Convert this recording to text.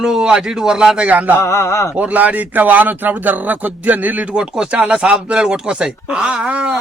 అటు ఇటు పొరలాడతాయి అండ. పొరలాడి ఇట్లా వాన వచ్చినప్పుడు జర్ర కొద్దిగా నీళ్ళు ఇటు కొట్టుకొస్తే అలా సాప పిల్లలు కొట్టుకొస్తాయి.